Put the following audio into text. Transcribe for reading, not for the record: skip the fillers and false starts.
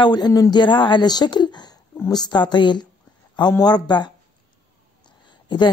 نحاول انه نديرها على شكل مستطيل أو مربع. إذا.